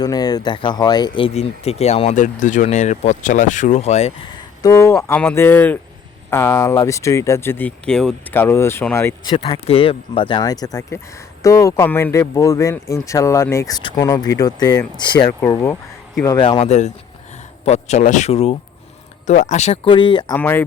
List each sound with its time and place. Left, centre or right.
0.0 s speech: centre
4.6 s speech: centre
20.3 s speech: centre